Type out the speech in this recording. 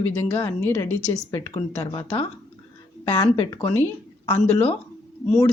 ఈ విధంగా అన్నీ రెడీ చేసి పెట్టుకున్న తర్వాత ప్యాన్ పెట్టుకొని అందులో 3